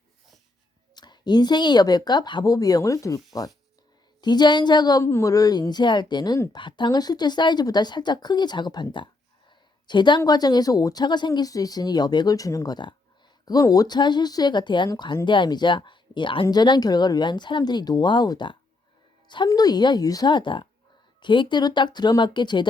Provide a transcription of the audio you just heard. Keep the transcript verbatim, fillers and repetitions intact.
인생의 여백과 바보 비용을 둘 것. 디자인 작업물을 인쇄할 때는 바탕을 실제 사이즈보다 살짝 크게 작업한다. 재단 과정에서 오차가 생길 수 있으니 여백을 주는 거다. 그건 오차 실수에 대한 관대함이자 안전한 결과를 위한 사람들이 노하우다. 삶도 이와 유사하다. 계획대로 딱 들어맞게 재단